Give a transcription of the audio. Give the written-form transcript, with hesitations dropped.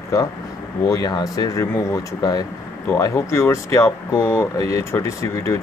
का वो यहाँ से रिमूव हो चुका है। तो I hope viewers कि आपको ये छोटी सी वीडियो।